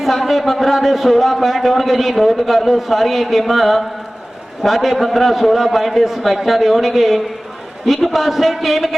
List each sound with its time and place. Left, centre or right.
0.0 s a man's voice: centre